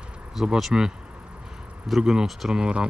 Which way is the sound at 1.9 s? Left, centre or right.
Centre.